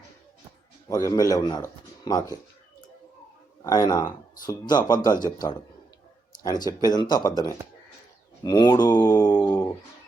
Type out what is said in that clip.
ఒక ఎమ్మెల్యే ఉన్నాడు మాకే. ఆయన శుద్ధ అబద్ధాలు చెప్తాడు. ఆయన చెప్పేదంతా అబద్ధమే. మూడు.